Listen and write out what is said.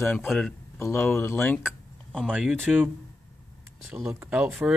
And put it below the link on my YouTube, so look out for it.